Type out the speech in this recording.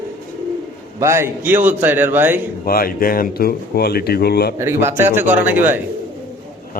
ভাই কি অবস্থা এটার ভাই? ভাই দেখেন তো কোয়ালিটি গুলা। এটা কি বাচ্চা কাচ্চা করা নাকি ভাই?